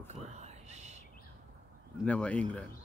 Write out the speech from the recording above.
Before. Gosh. Never England.